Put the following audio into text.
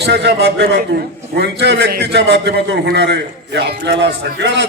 पक्षाच्या माध्यमातून, कोणत्या व्यक्तीच्या माध्यमातून होणार आहे हे आपल्याला सगळ्यांना.